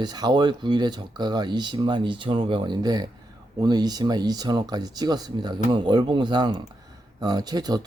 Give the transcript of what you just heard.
4월 9일에 저가가 20만 2,500원인데 오늘 20만 2,000원까지 찍었습니다. 그러면 월봉상 최저점.